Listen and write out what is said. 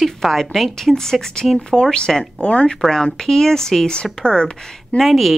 5, 1916 4 cent orange brown PSE superb 98.